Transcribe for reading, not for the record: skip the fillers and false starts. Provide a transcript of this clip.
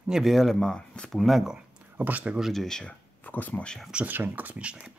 niewiele ma wspólnego. Oprócz tego, że dzieje się w kosmosie, w przestrzeni kosmicznej.